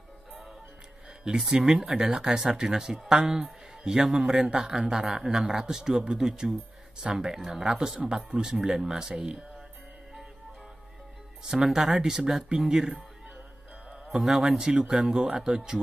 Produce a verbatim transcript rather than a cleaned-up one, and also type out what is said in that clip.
Li Shimin adalah kaisar dinasti Tang yang memerintah antara enam ratus dua puluh tujuh sampai enam ratus empat puluh sembilan Masehi. Sementara di sebelah pinggir Bengawan Siluganggo atau